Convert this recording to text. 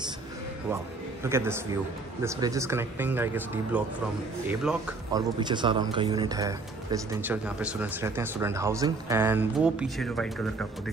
Wow, look at this view. This bridge is connecting, I guess, D block from A block. और वो पीछे सारा उनका unit है रेजिडेंशियल, जहाँ पे स्टूडेंट्स रहते हैं, student housing. And वो पीछे जो वाइट कलर का आपको दिख